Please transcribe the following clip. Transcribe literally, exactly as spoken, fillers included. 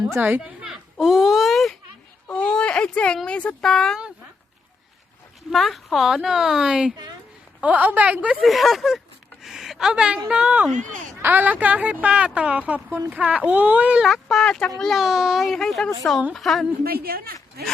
ใจ๋ โอ้ย โอ้ย ไอ้เจ๋งมีสตางค์ มา ขอหน่อย โอ้ เอาแบ่งก๋วยเตี๋ยว เอาแบ่งน้อง เอาแล้วก็ให้ป้าต่อ ขอบคุณค่ะ อุ้ย รักป้าจังเลย ให้ตั้งสองพัน ใบเดียวน่ะ